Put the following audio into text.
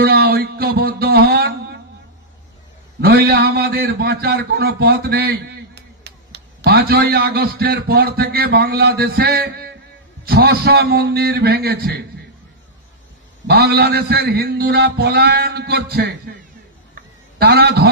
ঐক্যবদ্ধ হন, নইলে আমাদের বাঁচার কোনো পথ নেই। 5ই আগস্টের পর থেকে বাংলাদেশে 600 মন্দির ভেঙেছে। বাংলাদেশের হিন্দুরা পলায়ন করছে, তারা।